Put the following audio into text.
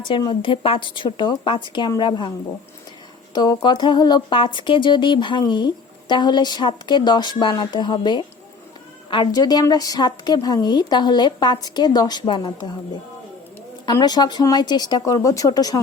পাঁচের মধ্যে 5 ছোট, 5কে আমরা ভাঙবো। তো কথা হলো 5কে যদি ভাঙি তাহলে 7কে 10 বানাতে হবে, আর যদি আমরা 7কে ভাঙি তাহলে 5কে 10 বানাতে হবে। আমরা সব সময় চেষ্টা করব ছোট।